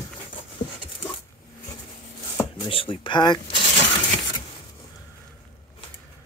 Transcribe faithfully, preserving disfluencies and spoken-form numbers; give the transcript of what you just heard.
Nicely packed.